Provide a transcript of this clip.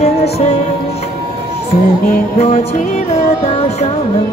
岁，思念过去了多少。